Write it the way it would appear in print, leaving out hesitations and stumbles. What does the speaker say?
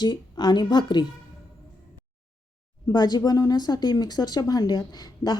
आणि भाकरी. भाजी बनवण्यासाठी मिक्सरच्या भांड्यात 10.